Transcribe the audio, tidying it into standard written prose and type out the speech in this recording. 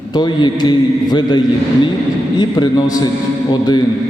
Той, який видає плід і приносить один.